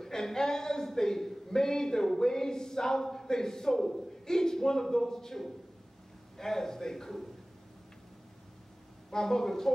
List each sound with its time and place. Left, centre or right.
0.0 s speech: centre
9.1 s speech: centre